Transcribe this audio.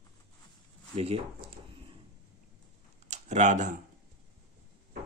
देखिए, राधा।